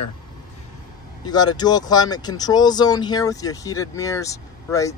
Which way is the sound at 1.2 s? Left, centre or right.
Centre.